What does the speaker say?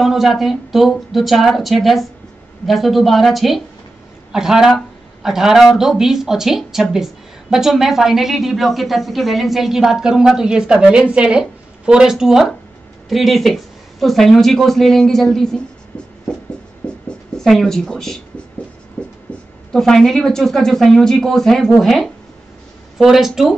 हो जाते हैं, 2 2 4 6 10, 10 और 2 12, 6 18, 18 और 2 20 और 6 26। बच्चों मैं finally D block के तत्व के वैलेंस सेल की बात करूंगा तो ये इसका वैलेंस सेल है 4s2 और 3d6। तो संयोजी कोश ले लेंगे जल्दी से, संयोजी कोश। तो फाइनली बच्चों उसका जो संयोजी कोश है वो है 4s2।